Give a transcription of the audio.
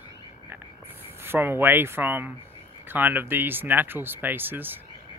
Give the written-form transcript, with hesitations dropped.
From away from kind of these natural spaces.